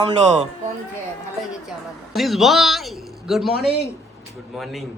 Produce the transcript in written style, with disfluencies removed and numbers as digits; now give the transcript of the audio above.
কমলো। কমছে, ভালোই হয়েছে আমাদের। ভাই, good morning. Good morning.